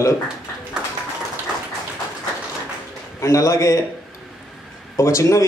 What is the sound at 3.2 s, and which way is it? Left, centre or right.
Speech, left.